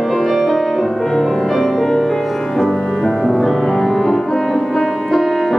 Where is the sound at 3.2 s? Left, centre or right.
Centre.